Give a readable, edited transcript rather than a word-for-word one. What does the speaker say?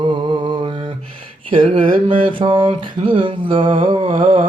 Keremet aklında.